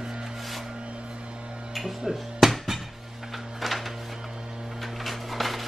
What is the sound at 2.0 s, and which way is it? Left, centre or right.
Music, centre.